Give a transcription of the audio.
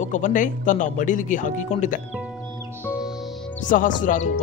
ಲೋಕವನ್ನೇ ತನ್ನ ಮಡಿಲಿಗೆ ಹಾಕಿಕೊಂಡಿದೆ. ಸಹಸ್ರಾರು.